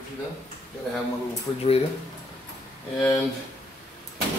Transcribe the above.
You know, gotta have my little refrigerator. And